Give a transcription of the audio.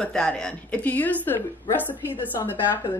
Put that in. If you use the recipe that's on the back of the